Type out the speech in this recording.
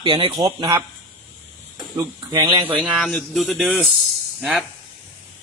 เปลี่ยนให้ครบนะครับ ลูกแข็งแรงสวยงามดูสะดือ นะครับ